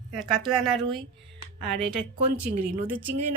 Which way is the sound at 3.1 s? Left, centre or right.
Right.